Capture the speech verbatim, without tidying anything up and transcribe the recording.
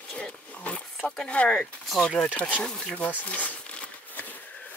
It Oh, fucking hurts. Oh, did I touch it with your glasses?